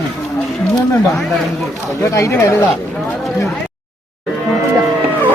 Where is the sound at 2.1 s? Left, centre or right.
Left.